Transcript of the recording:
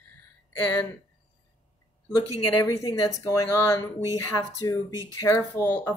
And looking at everything that's going on, we have to be careful of